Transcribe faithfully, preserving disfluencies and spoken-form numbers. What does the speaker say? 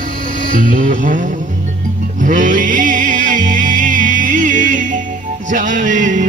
ଲୋହ ହୋଇ ଯାଏ।